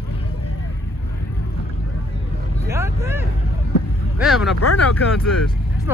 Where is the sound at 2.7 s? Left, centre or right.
Centre.